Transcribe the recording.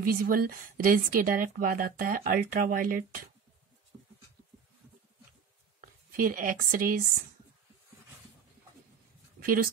Visible raise के direct बाद आता है अल्ट्रावायलेट, फिर एक्सरेज, फिर।